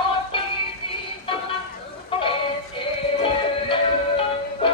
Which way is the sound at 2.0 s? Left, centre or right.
Centre.